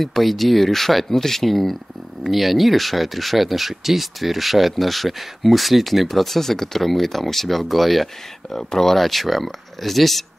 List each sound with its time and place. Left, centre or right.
0.0 s speech: centre
8.5 s speech: centre